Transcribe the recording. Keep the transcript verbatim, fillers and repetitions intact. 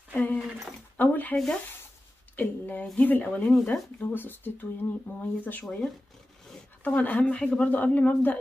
آه أول حاجة الجيب الأولاني ده اللي هو سوستته يعني مميزة شوية. طبعا اهم حاجة برضو قبل ما ابدا.